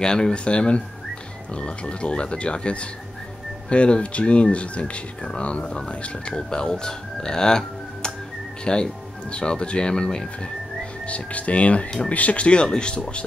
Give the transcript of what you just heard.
Again, Uma Thurman, a little leather jacket. Pair of jeans, I think she's got on, with a nice little belt there. Okay, so the German waiting for 16. You've got to be 16 at least to watch.